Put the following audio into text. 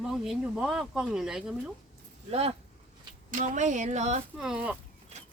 มองเห็นอยู่บ่กล้องอยู่ไหนก็ไม่รู้ เหรอ มองไม่เห็นเหรอ อืม